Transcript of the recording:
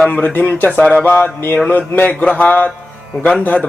समृद्धिं च सर्वाद् निर्णुद्मे गृहात्। गन्ध।